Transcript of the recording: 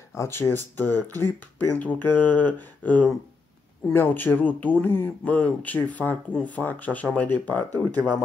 Acest clip pentru că mi-au cerut unii, mă, ce fac, cum fac și așa mai departe. Uite, v-am